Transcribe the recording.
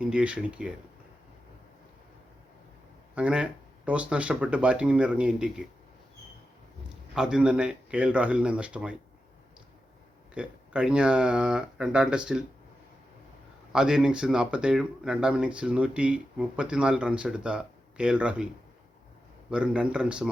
ഇന്ത്യയെ ക്ഷണിക്കുകയായിരുന്നു. അങ്ങനെ ടോസ് നഷ്ടപ്പെട്ട് ബാറ്റിങ്ങിനിറങ്ങിയ ഇന്ത്യക്ക് ആദ്യം തന്നെ KL രാഹുലിനെ നഷ്ടമായി. കഴിഞ്ഞ രണ്ടാം ടെസ്റ്റിൽ ആദ്യ ഇന്നിങ്സിൽ 47ഉം രണ്ടാം ഇന്നിങ്സിൽ 134 റൺസ് എടുത്ത KL Rahul വെറും 2 റൺസ്.